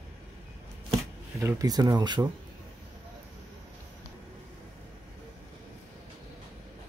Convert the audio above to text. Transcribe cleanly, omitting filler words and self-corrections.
এটা হলো পিছনের অংশ।